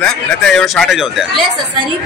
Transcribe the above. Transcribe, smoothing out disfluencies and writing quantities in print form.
లేకపోతే ఏమైనా షార్టేజ్ అవుతుందా? లేదు సార్. సరి.